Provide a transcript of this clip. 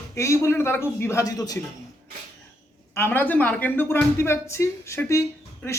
এই বলে তারা খুব বিভাজিত ছিলেন না। আমরা যে মার্কণ্ডেয় পুরাণটি পাচ্ছি সেটি